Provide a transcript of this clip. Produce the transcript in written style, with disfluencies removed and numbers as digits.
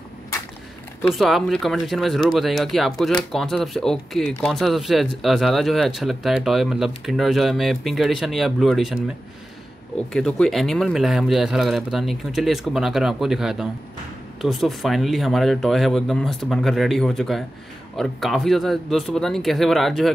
दोस्तों आप मुझे कमेंट सेक्शन में ज़रूर बताइएगा कि आपको जो है कौन सा सबसे ज़्यादा जो है अच्छा लगता है टॉय, मतलब किंडर जॉय में पिंक एडिशन या ब्लू एडिशन में। ओके, तो कोई एनिमल मिला है मुझे ऐसा लग रहा है, पता नहीं क्यों। चलिए इसको बनाकर मैं आपको दिखाता हूँ। दोस्तों फाइनली हमारा जो टॉय है वो एकदम मस्त बनकर रेडी हो चुका है और काफ़ी ज़्यादा दोस्तों पता नहीं कैसे पर आज जो है।